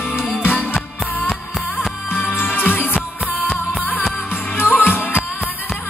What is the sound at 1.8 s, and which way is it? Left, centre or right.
Music, left.